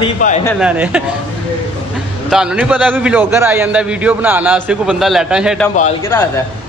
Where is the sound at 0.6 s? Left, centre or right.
Centre.